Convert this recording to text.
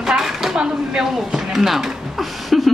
Tá filmando meu look, né? Não.